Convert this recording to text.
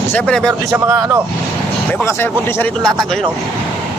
Siyempre, meron din siya mga ano, may mga cellphone din siya rito latag, ayun oh.